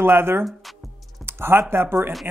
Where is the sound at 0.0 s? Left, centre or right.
Right.